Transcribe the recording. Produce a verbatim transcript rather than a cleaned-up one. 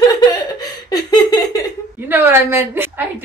You know what I meant. I